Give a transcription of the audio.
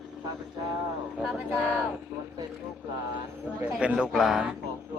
ข้าพเจ้า ข้าพเจ้า ล้วนเป็นลูกหลาน เป็นลูกหลาน ของดว